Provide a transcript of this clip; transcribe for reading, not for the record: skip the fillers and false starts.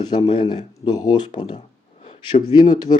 За мене до Господа, щоб він отвернув.